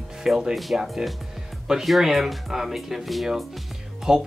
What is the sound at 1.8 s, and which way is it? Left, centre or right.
Speech, centre.